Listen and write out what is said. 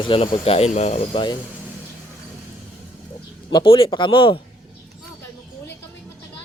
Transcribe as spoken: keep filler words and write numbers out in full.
Sila ng pagkain, mga kababayan. Mapuli pa kamo. Oh, kay mapuli kami.